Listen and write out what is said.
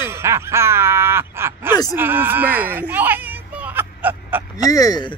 Listen to this man. Yeah.